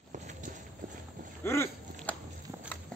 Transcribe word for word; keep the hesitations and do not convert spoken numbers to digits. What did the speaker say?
Lurus.